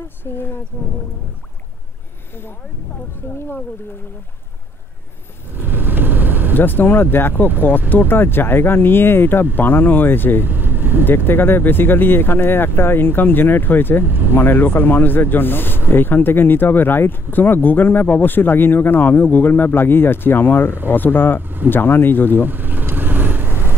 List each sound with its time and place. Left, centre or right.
0.2 s speech: left
5.5 s vehicle: right
6.5 s speech: left
10.4 s vehicle: right
11.1 s speech: left
21.4 s speech: right
21.6 s speech: left
22.5 s vehicle: right